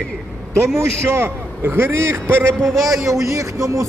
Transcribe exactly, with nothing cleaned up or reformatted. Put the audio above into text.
Тому що гріх перебуває у їхньому.